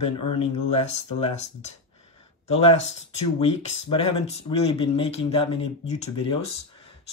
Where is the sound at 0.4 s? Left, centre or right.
Centre.